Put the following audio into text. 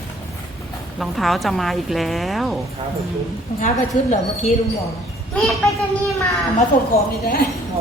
รองเท้าจะมาอีกแล้ว รองเท้ากับชุดเหรอเมื่อกี้ลุงบอก แม่ไปจะนี่มา เอามาส่งของอีกแล้ว